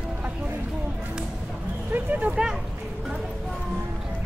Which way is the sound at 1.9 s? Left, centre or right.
Right.